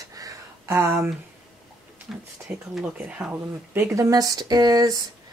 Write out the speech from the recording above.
Let's take a look at how big the mist is.